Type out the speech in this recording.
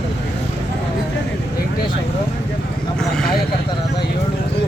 ವೆಂಕಟೇಶ್ ಅವರು, ನಮ್ಮ ಕಾರ್ಯಕರ್ತರಾದ ಏಳೂರು.